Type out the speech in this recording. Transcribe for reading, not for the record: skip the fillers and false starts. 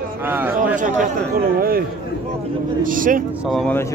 Ha. Qo'ling, ey. Tishi? Assalomu alaykum.